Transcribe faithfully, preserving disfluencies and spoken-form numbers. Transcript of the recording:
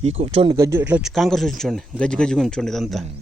ఈ కు- చూడండి, గజ్జి ఇట్లా వచ్చి కాంకర్స్ వచ్చింది చూడండి, గజ్జి గజ్జిగా ఉంది చూడండి ఇదంతా.